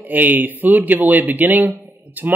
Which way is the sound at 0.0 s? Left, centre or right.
Right.